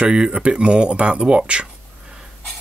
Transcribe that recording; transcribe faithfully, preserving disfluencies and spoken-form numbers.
Show you a bit more about the watch.